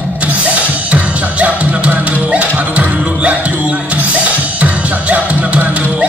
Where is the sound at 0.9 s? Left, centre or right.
Right.